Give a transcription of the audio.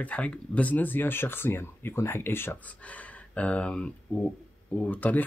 حق business يا شخصيا، يكون حق اي شخص. وطريقة.